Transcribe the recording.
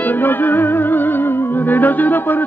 El ayer.